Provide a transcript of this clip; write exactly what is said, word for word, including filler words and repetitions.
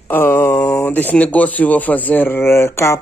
Uh, desse negócio vou fazer capa.